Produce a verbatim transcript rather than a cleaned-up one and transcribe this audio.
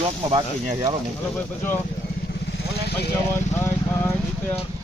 બ્લોકમાં બાકી ન્યા છે. હાલો. હલો ભાઈ, બસો પંચાવન, સાઠ, પાંચ, સિત્તેર.